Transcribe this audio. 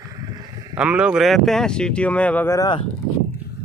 हम लोग रहते हैं सिटियों में वगैरह।